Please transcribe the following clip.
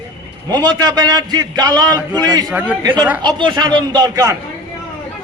মমতা ব্যানার্জির দালাল পুলিশ, এদের অপসারণ দরকার।